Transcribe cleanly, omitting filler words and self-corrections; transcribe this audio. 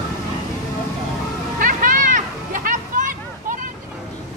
Ha ha! You have fun! Hold on to